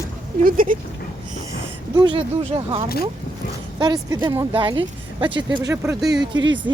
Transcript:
Людей. Дуже-дуже гарно. Зараз підемо далі. Бачите, вже продають різні.